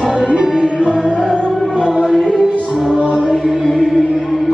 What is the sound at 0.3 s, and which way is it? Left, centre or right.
Music, right.